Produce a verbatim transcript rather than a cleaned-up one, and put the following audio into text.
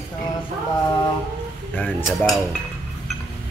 Sabaw. Yan, sabaw.